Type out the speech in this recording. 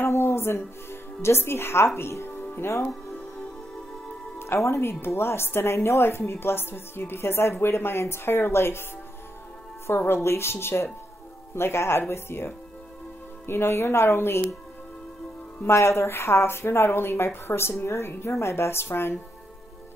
Animals and just be happy, you know? I want to be blessed, and I know I can be blessed with you because I've waited my entire life for a relationship like I had with you. You know, you're not only my other half, you're not only my person, you're my best friend.